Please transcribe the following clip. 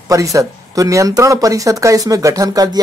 परिषद। तो नियंत्रण परिषद का इसमें गठन कर दिया।